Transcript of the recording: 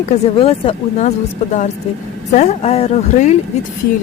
Яка з'явилася у нас в господарстві. Це аерогриль від Philips.